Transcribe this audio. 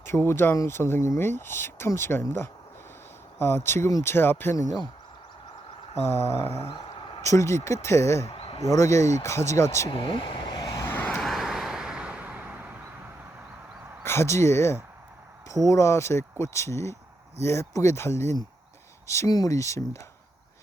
교장 선생님의 식탐 시간입니다. 지금 제 앞에는요, 줄기 끝에 여러 개의 가지가 치고 가지에 보라색 꽃이 예쁘게 달린 식물이 있습니다.